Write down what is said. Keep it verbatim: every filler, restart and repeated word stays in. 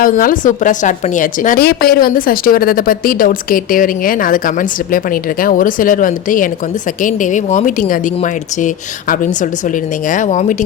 நாள் சூப்பராக ஸ்டார்ட் பண்ணியாச்சு. நிறைய பேர் வந்து சஷ்டி விரதத்தை பற்றி டவுட்ஸ் கேட்டே வரீங்க. நான் அது கமெண்ட்ஸ் ரிப்ளை பண்ணிட்டு இருக்கேன். ஒரு சிலர் வந்துட்டு எனக்கு வந்து செகண்ட் டேவே வாமிட்டிங் அதிகமாகிடுச்சு அப்படின்னு சொல்லிட்டு சொல்லியிருந்தீங்க. வாமிட்டிங்.